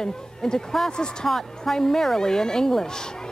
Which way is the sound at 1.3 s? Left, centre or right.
Centre.